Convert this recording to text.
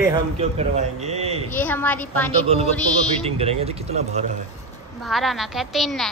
हम क्यों करवाएंगे? ये हमारी पानी पूरी। हम तो गोलगप्पों को फिटिंग करेंगे। तो कितना भारा है। भारा ना कहते इन्हें।